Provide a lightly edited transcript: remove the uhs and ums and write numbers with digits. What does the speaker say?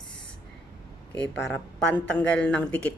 Okay, para pantanggal ng dikit.